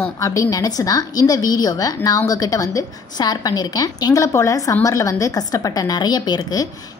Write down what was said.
அப்படின்னு நினச்சி தான் இந்த வீடியோவை நான் உங்ககிட்ட வந்து ஷேர் பண்ணியிருக்கேன். எங்களை போல் சம்மரில் வந்து கஷ்டப்பட்ட நிறைய பேருக்கு.